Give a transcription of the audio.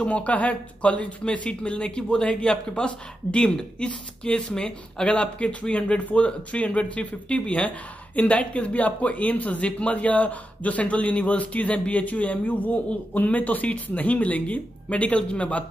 मौका है कॉलेज में सीट मिलने की वो रहेगी आपके पास डीम्ड। इस केस में अगर आपके 304, 300, 350 भी हैं, in that case भी आपको एम्स, जिपमर या जो सेंट्रल यूनिवर्सिटीज हैं BHU, AMU, वो उनमें तो सीट्स नहीं मिलेंगी, मेडिकल की मैं बात।